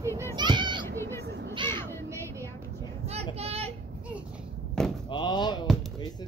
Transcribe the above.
If he misses this one, then maybe I have a chance. Okay. Oh, wasted.